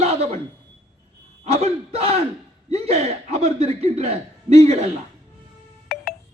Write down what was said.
இல்லாதவன் அவன் தான் இங்கே அமர்ந்திருக்கின்ற நீங்கள் எல்லாம்.